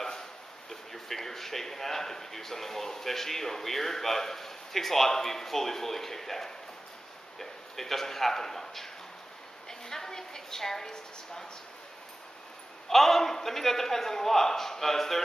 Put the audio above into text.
Your fingers shaken at if you do something a little fishy or weird, but it takes a lot to be fully, fully kicked out. Yeah, it doesn't happen much. And how do they pick charities to sponsor? I mean, that depends on the lodge. There